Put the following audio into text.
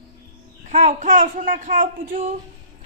খাও খাও সোনা, খাও পুচু।